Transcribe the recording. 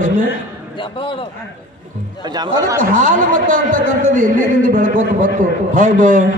ಅದಕ್ಕೆ ಹಾಲು ಮತ್ತ ಅಂತಕ್ಕಂಥದ್ದು ಎಲ್ಲಿಂದ ಬೆಳ್ಕೋತ ಬಂತು? ಹೌದು.